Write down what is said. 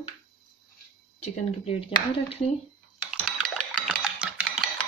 Chicken की plate यहाँ रख लें।